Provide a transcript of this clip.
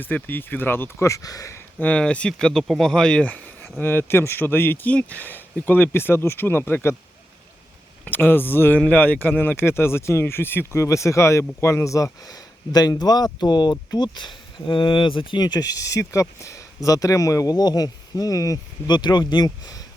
Захистити їх від граду. Також сітка допомагає тим, що дає тінь. І коли після дощу, наприклад, земля, яка не накрита затінюючою сіткою, висихає буквально за день-два, то тут затінююча сітка затримує вологу, ну, до 3 днів.